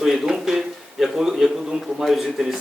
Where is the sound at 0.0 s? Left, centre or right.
Centre.